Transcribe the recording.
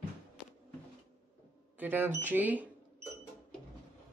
Go down to G.